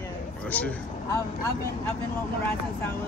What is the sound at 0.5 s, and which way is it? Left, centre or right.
Speech, centre.